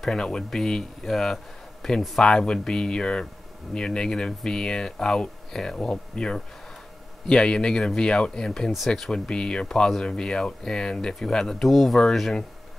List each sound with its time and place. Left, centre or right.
0.0 s speech: centre
9.1 s speech: centre